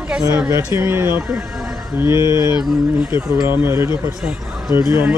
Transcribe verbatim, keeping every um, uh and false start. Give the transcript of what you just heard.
बैठी हुई हैं यहाँ पे। ये उनके प्रोग्राम है रेडियो पाकिस्तान, रेडियो।